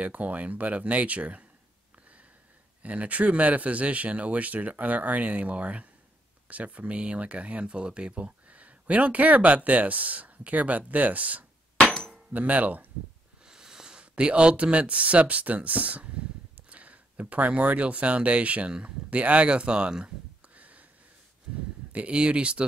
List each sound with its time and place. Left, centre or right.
0.0 s speech: right
2.8 s speech: right
12.1 s a sound: right
13.5 s speech: centre
20.5 s a sound: right
21.9 s speech: right